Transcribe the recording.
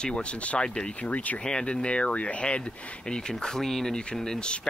See what's inside there. You can reach your hand in there or your head, and you can clean and you can inspect.